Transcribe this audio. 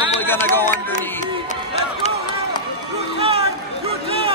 Probably gonna go underneath.